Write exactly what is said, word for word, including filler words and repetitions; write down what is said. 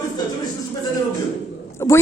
Чому що ми це не робили? Бо